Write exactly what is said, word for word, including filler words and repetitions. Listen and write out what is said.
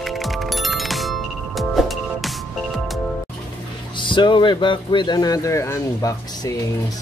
So we're back with another unboxing.